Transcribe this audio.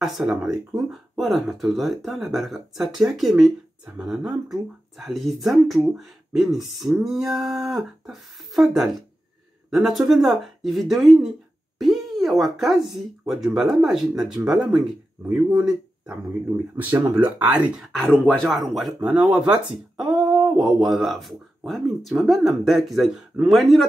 Assalamu alaikum wa rahmatullahi taala barakatuh. Tsatria keme, tsamana na mtru, tsalihidza mtru, be nisimia, tafadhali. Na natsopvendza ivideo ini, pia wakazi wa jumba la madji na jumba la mwenge, mwiwone, ta mwidunge. Msiya mwambilo ari, arongoa djao, arongoa djao. Mana wavatsi, wavavu. Wami ntsi mwambia na mdaya kizai. Mwenira.